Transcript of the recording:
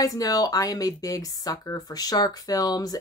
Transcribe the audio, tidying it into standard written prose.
Guys know I am a big sucker for shark films.